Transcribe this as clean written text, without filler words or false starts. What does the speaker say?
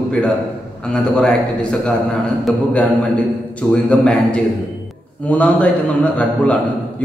തുപ്പിടുക, അങ്ങനത്തെ കുറേ ആക്ടിവിറ്റീസൊക്കെ കാരണമാണ് Singapore government chewing gum ban ചെയ്തത്. മൂന്നാമതായിട്ട് നമ്മൾ റെഡ് ബുള്ളാണ്.